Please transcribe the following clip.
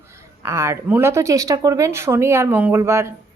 আর মূলত চেষ্টা করবেন শনি আর মঙ্গলবার।